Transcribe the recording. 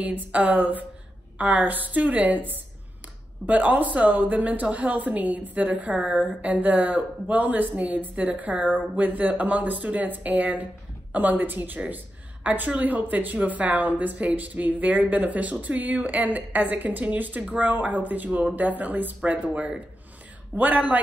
Of our students, but also the mental health needs that occur and the wellness needs that occur among the students and among the teachers. I truly hope that you have found this page to be very beneficial to you, and as it continues to grow, I hope that you will definitely spread the word. What I'd like